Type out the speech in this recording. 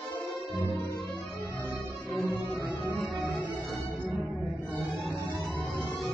(no speech)